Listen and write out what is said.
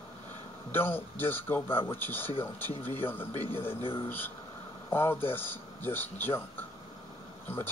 Don't just go by what you see on TV, on the media, the news. All that's just junk. I'm going to